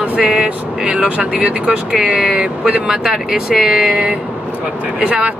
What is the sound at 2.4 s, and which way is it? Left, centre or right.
Speech, right.